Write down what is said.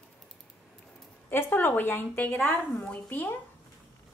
Esto lo voy a integrar muy bien.